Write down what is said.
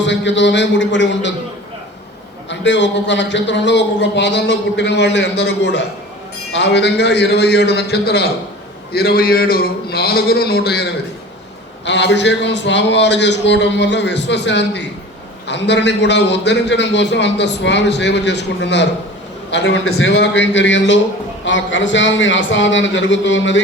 సంఖ్యతోనే ముడిపడి ఉంటుంది. అంటే ఒక్కొక్క నక్షత్రంలో ఒక్కొక్క పాదంలో పుట్టిన వాళ్ళు అందరూ కూడా. ఆ విధంగా 27 నక్షత్రాలు, 27 4 108. ఆ అభిషేకం స్వామివారు చేసుకోవడం వల్ల విశ్వశాంతి, అందరినీ కూడా ఉద్ధరించడం కోసం అంత స్వామి సేవ చేసుకుంటున్నారు. అటువంటి సేవా కైంకర్యంలో ఆ కలశాలని ఆసాధన జరుగుతూ ఉన్నది.